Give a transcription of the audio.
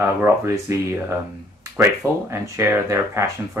We're obviously grateful and share their passion for